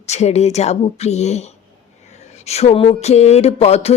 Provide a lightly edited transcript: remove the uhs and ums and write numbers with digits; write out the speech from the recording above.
ছেড়ে যাব প্রিয়ে, সম্মুখের পথ।